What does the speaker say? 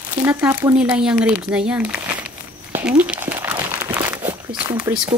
Tinatapon nila yung ribs na yan. Oh? Preskong presko.